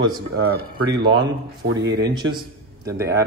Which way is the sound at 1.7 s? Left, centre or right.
Right.